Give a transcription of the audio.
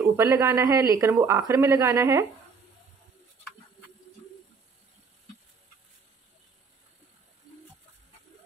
ऊपर लगाना है, लेकिन वो आखिर में लगाना है।